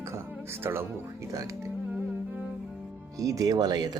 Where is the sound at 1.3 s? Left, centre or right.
Right.